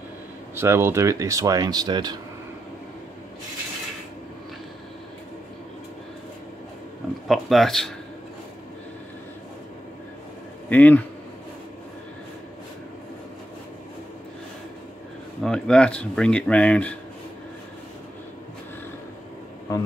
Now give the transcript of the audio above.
So we'll do it this way instead. And pop that in like that and bring it round on